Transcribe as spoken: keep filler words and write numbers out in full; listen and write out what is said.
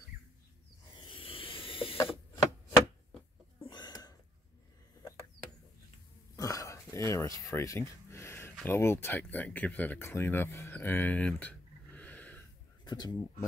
The air is freezing, but I will take that, give that a clean up, and put some.